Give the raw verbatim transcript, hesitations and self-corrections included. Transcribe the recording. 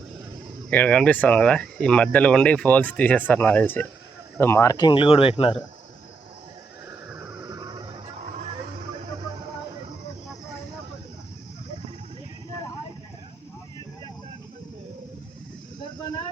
ఇక్కడ కనిపిస్తుంది కదా, ఈ మధ్యలో ఉండి పోల్స్ తీసేస్తారు నాకు తెలిసి. మార్కింగ్లు కూడా పెట్టినారు.